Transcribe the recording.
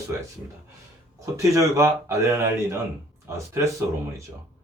수가 있습니다. 코티졸과 아드레날린은 스트레스 호르몬이죠.